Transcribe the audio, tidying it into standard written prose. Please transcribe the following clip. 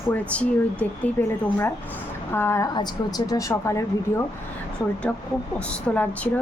করেছি, ওই দেখতেই পেলে তোমরা। আর আজকে হচ্ছে এটা সকালের ভিডিও। শরীরটা খুব অসুস্থ লাগছিল।